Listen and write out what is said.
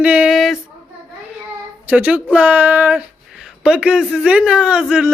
Çocuklar. Bakın size ne hazırladım.